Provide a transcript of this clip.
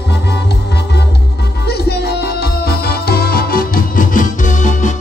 ¡Sí, señor!